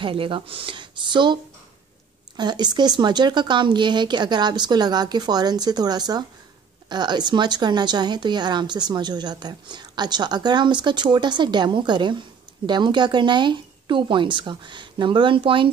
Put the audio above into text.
फैलेगा। सो इसके स्मजर का काम ये है कि अगर आप इसको लगा के फ़ौरन से थोड़ा सा स्मज करना चाहें तो ये आराम से स्मज हो जाता है। अच्छा, अगर हम इसका छोटा सा डेमो करें, डेमो क्या करना है, 2 पॉइंट्स का। Number 1 point.